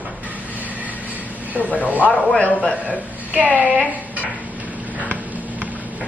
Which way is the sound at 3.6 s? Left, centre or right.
Left.